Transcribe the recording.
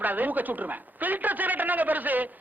மூக்க சுட்டுருவேன். Filter cigarette என்னங்க பெருசு?